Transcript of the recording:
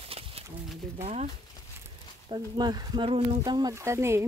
Oh, diba? Pag marunong kang magtanim,